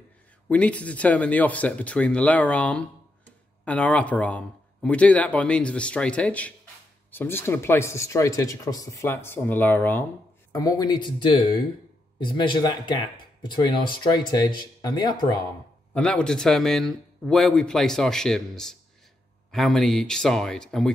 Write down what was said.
We need to determine the offset between the lower arm and our upper arm. And we do that by means of a straight edge. So I'm just going to place the straight edge across the flats on the lower arm. And what we need to do is measure that gap between our straight edge and the upper arm. And that will determine where we place our shims, how many each side. And we